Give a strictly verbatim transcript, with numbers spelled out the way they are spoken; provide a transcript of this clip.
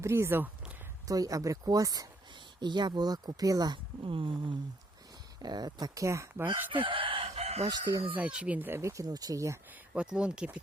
Обрізав той абрикос, і я була купила м, е, таке, бачите? Бачите, я не знаю, чи він викинув, чи є. От лунки під.